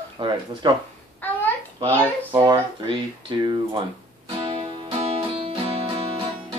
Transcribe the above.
All right, let's go. I want 5, 4, 3, 2, 1.